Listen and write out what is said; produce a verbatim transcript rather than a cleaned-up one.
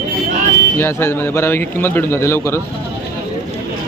या साईजमध्ये बऱ्यापैकी किंमत भेटून जाते लवकरच.